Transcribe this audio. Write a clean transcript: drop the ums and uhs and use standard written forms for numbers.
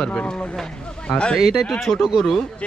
পারবেন। আচ্ছা, এটা একটু ছোট গরু।